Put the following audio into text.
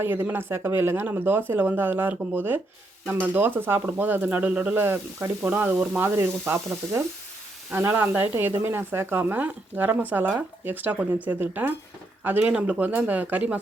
எதுவுமே நான் சேர்க்கவே இல்லைங்க. நம்ம தோசையில் வந்து அதெல்லாம் இருக்கும்போது நம்ம தோசை சாப்பிடும்போது அது நடுவில் நடுவில் கடிப்படும், அது ஒரு மாதிரி இருக்கும் சாப்பிட்றதுக்கு. அதனால் அந்த ஐட்டம் எதுவுமே நான் சேர்க்காம கரம் மசாலா எக்ஸ்ட்ரா கொஞ்சம் சேர்த்துக்கிட்டேன். அதுவே நம்மளுக்கு வந்து அந்த கறி.